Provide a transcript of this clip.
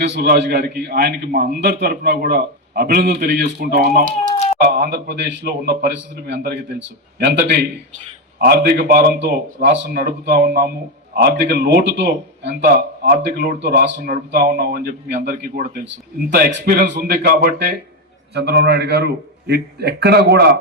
రాజు గారికి, ఆయనకి మా అందరి తరపున కూడా అభినందనలు తెలియజేసుకుంటా ఉన్నాం. ఆంధ్రప్రదేశ్ లో ఉన్న పరిస్థితులు మీ అందరికీ తెలుసు. ఎంతటి ఆర్థిక భారంతో రాష్ట్రం నడుపుతా ఉన్నాము, ఆర్థిక లోటుతో ఎంత ఆర్థిక లోటుతో రాష్ట్రం నడుపుతా ఉన్నాము అని చెప్పి మీ అందరికీ కూడా తెలుసు. ఇంత ఎక్స్పీరియన్స్ ఉంది కాబట్టే చంద్రబాబు నాయుడు గారు ఎక్కడా కూడా.